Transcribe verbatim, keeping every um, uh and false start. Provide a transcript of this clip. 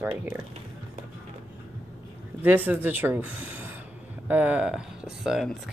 Right here. This is the truth. Uh, the sun's